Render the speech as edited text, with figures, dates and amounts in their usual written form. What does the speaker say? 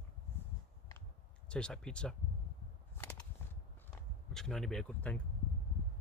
Tastes like pizza, which can only be a good thing.